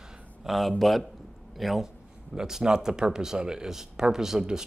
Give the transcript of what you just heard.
But, you know, that's not the purpose of it. It's purpose of